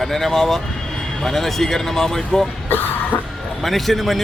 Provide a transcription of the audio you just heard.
ഖനനമാവാം, വനനശീകരണമാവാം. ഇപ്പോൾ മനുഷ്യന്.